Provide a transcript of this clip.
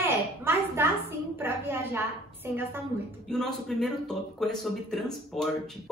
É, mas dá sim pra viajar sem gastar muito. E o nosso primeiro tópico é sobre transporte.